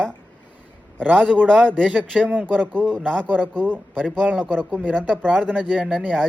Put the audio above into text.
రాజు కూడా దేశక్షేమం కొరకు, నా కొరకు, పరిపాలన కొరకు మీరంతా ప్రార్థన చేయండి అని.